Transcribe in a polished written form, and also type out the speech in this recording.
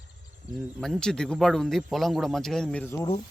మంచి దిగుబడి ఉంది, పొలం కూడా మంచిగా అయింది. మీరు చూడు.